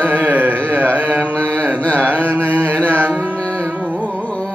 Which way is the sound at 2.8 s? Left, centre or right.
Right.